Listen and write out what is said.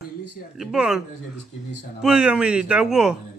Λοιπόν, πού είχα μείνει, το αυγό.